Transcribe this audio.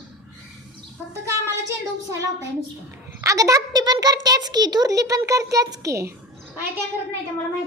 फक्त कामाला चेंडू उपसायला होताय नुसतं. अगं, धाकटी पण करतेच की, थुरली पण करतेच की. काय त्या करत नाही ते मला माहिती.